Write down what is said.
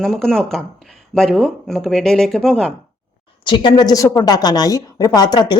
നമുക്ക് നോക്കാം. വരൂ, നമുക്ക് വീഡിയോയിലേക്ക് പോകാം. Chicken veg soup ഉണ്ടാക്കാനായി ഒരു പാത്രത്തിൽ